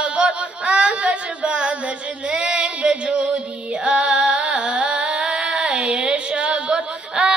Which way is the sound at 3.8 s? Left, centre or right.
Right.